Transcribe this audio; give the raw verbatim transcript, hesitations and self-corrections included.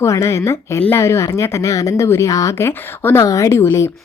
എന്ന് എല്ലാവരും അറിഞ്ഞാൽ തന്നെ അനന്തപുരി ആകെ ഒന്ന് ആടി ഉലയും.